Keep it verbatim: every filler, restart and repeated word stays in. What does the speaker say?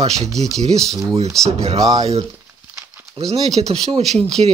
Ваши дети рисуют, собирают. Вы знаете, это все очень интересно.